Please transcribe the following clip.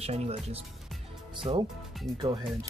Shining Legends. So you can go ahead and